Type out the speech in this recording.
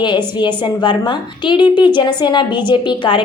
SVSN Varma, TDP, Janasena, BJP.